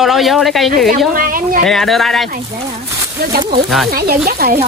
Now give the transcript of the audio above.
Lôi vô lấy cây cái vô. Đây nè, đưa tay đây. Vô chổng ngủ nãy giờ chắc rồi.